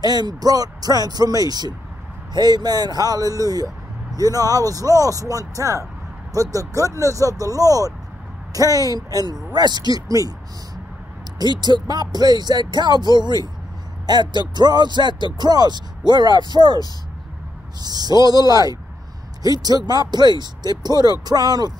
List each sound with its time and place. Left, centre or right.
0.0 s speech: right
11.6 s speech: right
17.8 s speech: right